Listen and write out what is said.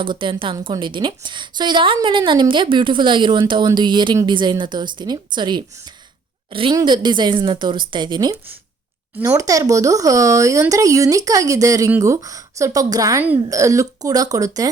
ಆಗುತ್ತೆ ಅಂತ ಅಂದ್ಕೊಂಡಿದ್ದೀನಿ. ಸೊ ಇದಾದಮೇಲೆ ನಾನು ನಿಮಗೆ ಬ್ಯೂಟಿಫುಲ್ ಆಗಿರುವಂಥ ಒಂದು ಇಯರಿಂಗ್ ಡಿಸೈನ್ನ ತೋರಿಸ್ತೀನಿ, ಸಾರಿ, ರಿಂಗ್ ಡಿಸೈನ್ಸ್ನ ತೋರಿಸ್ತಾ ಇದ್ದೀನಿ. ನೋಡ್ತಾ ಇರ್ಬೋದು, ಇದೊಂಥರ ಯುನಿಕ್ ಆಗಿದೆ ರಿಂಗು, ಸ್ವಲ್ಪ ಗ್ರ್ಯಾಂಡ್ ಲುಕ್ ಕೂಡ ಕೊಡುತ್ತೆ.